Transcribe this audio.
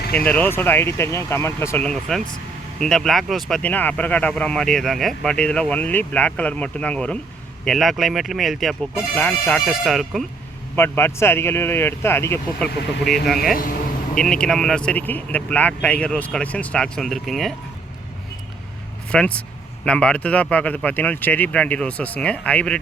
இந்த ரோஸோட ஐடி தெரிஞ்சும் கமெண்ட்டில் சொல்லுங்கள் ஃப்ரெண்ட்ஸ். இந்த பிளாக் ரோஸ் பார்த்தீங்கன்னா அப்ரகாடாப்ரா மாதிரியே தாங்க. பட் இதில் only black colour மட்டும்தாங்க வரும். எல்லா கிளைமேட்லையுமே ஹெல்த்தியாக பூக்கும். பிளான்ட் ஷார்ட்டஸ்ட்டாக இருக்கும். பட் பட்ஸ் அதிக அளவில் எடுத்து அதிக பூக்கள் பூக்கக்கூடியதாங்க. இன்றைக்கி நம்ம நர்சரிக்கு இந்த Black tiger rose collection stocks வந்திருக்குங்க. ஃப்ரெண்ட்ஸ், நம்ம அடுத்ததாக பார்க்குறது பார்த்தீங்கன்னா செரி பிராண்டி ரோசஸ்ங்க. ஹைப்ரிட்.